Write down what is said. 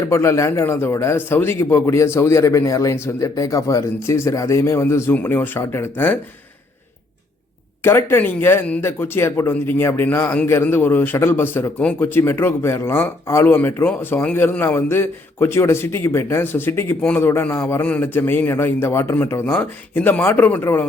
ஏர்போர்ட்டில் லேண்ட் ஆனதோட சவுதிக்கு போகக்கூடிய Saudi Arabian airlines வந்து டேக் ஆஃபாக இருந்துச்சு. சரி, அதையுமே வந்து ஜூம் பண்ணி ஒரு ஷார்ட் எடுத்தேன். கரெக்டாக நீங்கள் இந்த கொச்சி ஏர்போர்ட் வந்துட்டீங்க அப்படின்னா அங்கேருந்து ஒரு ஷட்டில் பஸ் இருக்கும். கொச்சி மெட்ரோக்கு போயிடலாம், ஆலுவா மெட்ரோ. ஸோ அங்கேருந்து நான் வந்து கொச்சியோட சிட்டிக்கு போயிட்டேன். ஸோ சிட்டிக்கு போனதோட நான் வரணும்னு நினச்ச மெயின் இடம் இந்த வாட்டர் மெட்ரோ தான். இந்த வாட்டர் மெட்ரோவில்.